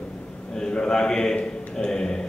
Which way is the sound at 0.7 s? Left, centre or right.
Left.